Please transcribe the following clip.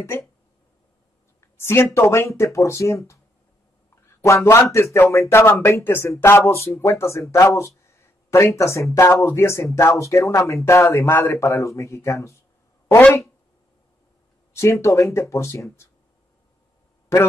120%. Cuando antes te aumentaban 20 centavos, 50 centavos, 30 centavos, 10 centavos, que era una mentada de madre para los mexicanos. Hoy, 120%. Pero